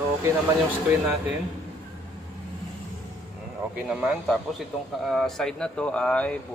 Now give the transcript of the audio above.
Okay naman yung screen natin. Okay naman. Tapos itong side na to ay